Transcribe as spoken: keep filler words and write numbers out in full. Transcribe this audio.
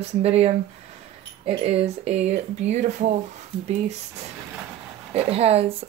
Cymbidium. It is a beautiful beast. It has